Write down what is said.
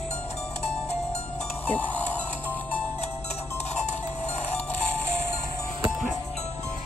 Yep. Oh crap.